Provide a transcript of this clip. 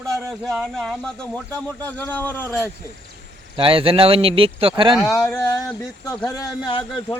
રહે છે અને આમાં તો મોટા મોટા જનાવરો રહે છે. તો આ જનાવરની બીક તો ખરા ને? અરે, બીક તો ખરે. અમે આગળ થોડા.